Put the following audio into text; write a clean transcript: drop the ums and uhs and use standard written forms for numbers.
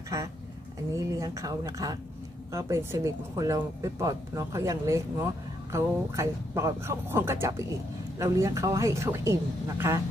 นะคะอันนี้เลี้ยงเขานะคะ ก็เป็นสิริมงคลเราไปปล่อยเนาะเขายังเล็กเนาะเขาใครปล่อยเขาคนก็จับไปอีกเราเลี้ยงเขาให้เขาอิ่มนะคะ